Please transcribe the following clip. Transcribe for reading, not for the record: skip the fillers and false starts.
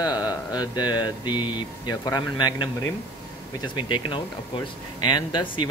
The foramen magnum rim, which has been taken out, of course, and the C1.